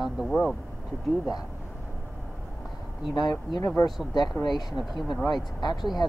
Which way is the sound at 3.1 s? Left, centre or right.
Left.